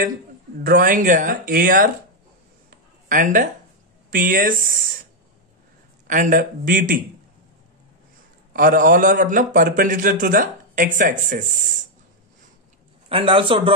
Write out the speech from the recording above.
Drawing AR and PS and BT are all are what now perpendicular to the x-axis, and also draw.